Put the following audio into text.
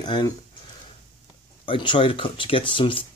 And I try to get some